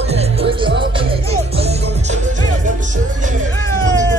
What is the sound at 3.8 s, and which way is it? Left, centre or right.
Music, right.